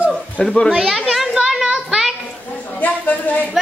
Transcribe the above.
Er det på Må jeg gerne få noget drik? Ja, hvad vil du have?